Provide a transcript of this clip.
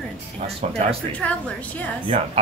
That's fantastic. Better for travelers, yes. Yeah.